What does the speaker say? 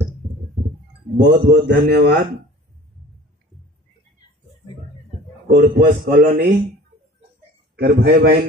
बहुत बहुत धन्यवाद। कोड़पस कॉलोनी कर भाई बहन।